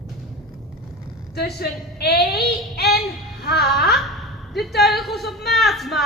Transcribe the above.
Tussen E en H de teugels op maat maken.